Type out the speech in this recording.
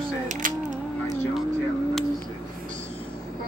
Said, nice job telling. I just said.